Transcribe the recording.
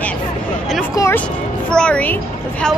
F. And of course, Ferrari, of how